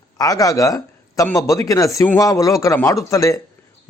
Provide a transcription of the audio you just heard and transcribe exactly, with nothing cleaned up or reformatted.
ಆಗಾಗ ತಮ್ಮ ಬದುಕಿನ ಸಿಂಹಾವಲೋಕನ ಮಾಡುತ್ತಲೇ.